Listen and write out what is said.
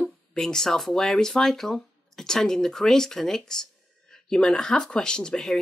Being self-aware is vital. Attending the careers clinics. You may not have questions, but hearing